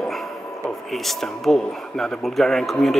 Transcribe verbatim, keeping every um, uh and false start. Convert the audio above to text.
Of Istanbul. Now the Bulgarian community.